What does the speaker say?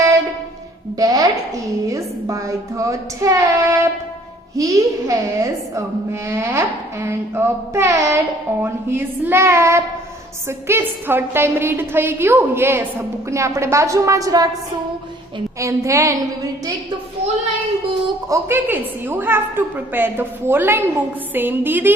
Dad is by the tap. He has a map and a pad on his lap. So kids, third time read થઈ ગયું. Yes, બુકને આપણે બાજુમાં જ રાખશું. And then we will take the four line book. Okay kids, you have to prepare the four line book same Didi.